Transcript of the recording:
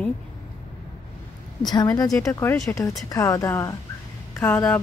ঝামেলা যেটা করে সেটা হচ্ছে খাওয়া দাওয়া। খাওয়া দাওয়া।